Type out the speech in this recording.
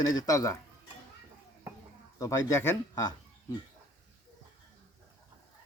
এই যে তাজা। তো ভাই দেখেন, হ্যাঁ।